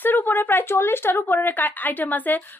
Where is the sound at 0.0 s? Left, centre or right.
Left.